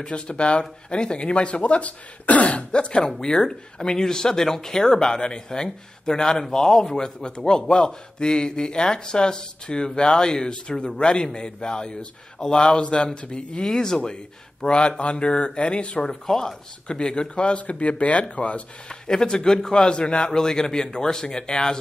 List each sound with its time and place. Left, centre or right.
0.0 s a man's voice: left
16.1 s speech: centre
16.8 s a man's voice: left
18.9 s a man's voice: centre